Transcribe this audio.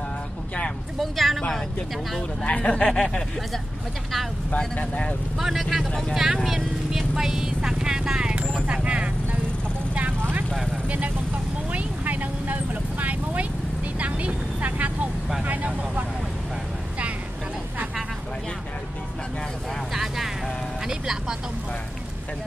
កំពង់ចាម កំពង់ចាមហ្នឹង បាទជិតកំពង់ដដែល ម្ចាស់ដើម បាទម្ចាស់ដើម បងនៅខាងកំពង់ចាមមាន3សាខាដែរ4សាខានៅកំពង់ចាមហ្មងណាមាននៅបង្គកមួយហើយនៅម្លប់ស្វាយមួយទីតាំងនេះសាខាធំហើយនៅមុខវត្តមួយ បាទ ចាឥឡូវសាខាខាងកំពង់ចាម ទីស្នាក់ការកណ្ដាល ចាចាអានេះប្លាក់ប៉តុំ បាទ។